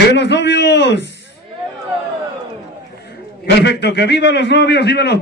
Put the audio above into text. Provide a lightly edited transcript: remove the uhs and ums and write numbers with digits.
¡Vivan los novios! Perfecto, que vivan los novios, vivan los